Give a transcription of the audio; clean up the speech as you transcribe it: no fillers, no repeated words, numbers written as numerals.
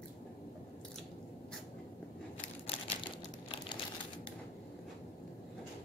(no speech)